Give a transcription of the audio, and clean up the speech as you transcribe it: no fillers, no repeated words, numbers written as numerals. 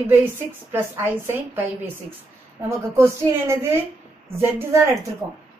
By 6 plus I sin pi by 6. நமக்கு question என்னது? Z தான் எடுத்திருக்கோம்.